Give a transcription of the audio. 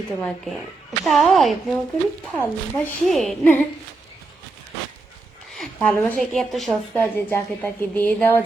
তোমাকে। তাই আপনি আমাকে অনেক ভালোবাসেন। ভালোবাসা কি এত সস্তা যে যাকে তাকে দিয়ে দেওয়া?